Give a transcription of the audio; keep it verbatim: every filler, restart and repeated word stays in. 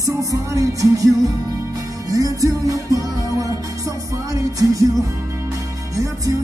So funny to you, and to your power, so funny to you, and to